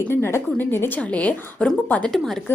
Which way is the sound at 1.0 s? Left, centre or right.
Centre.